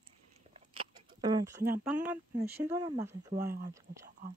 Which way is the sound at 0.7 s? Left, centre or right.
Centre.